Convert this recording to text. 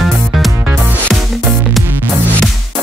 (no speech)